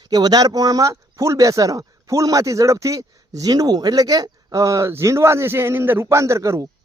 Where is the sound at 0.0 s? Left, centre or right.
Right.